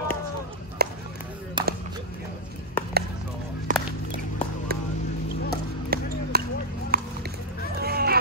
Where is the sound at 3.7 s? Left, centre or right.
Right.